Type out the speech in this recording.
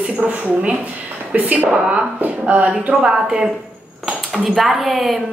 Questi profumi, questi qua, li trovate di varie.